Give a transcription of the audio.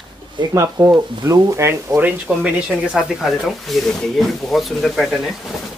एक मैं आपको blue and orange combination के साथ दिखा देता हूँ। ये देखिए, ये भी बहुत सुंदर पैटर्न है।